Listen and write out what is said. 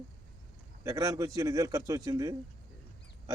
ఎకరానికి వచ్చి 8,000 ఖర్చు వచ్చింది.